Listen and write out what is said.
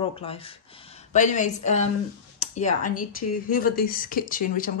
Broke life. But anyways, yeah, I need to hoover this kitchen, which I'm